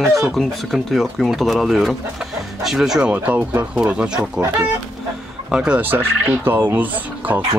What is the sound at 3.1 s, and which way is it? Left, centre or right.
Speech, right.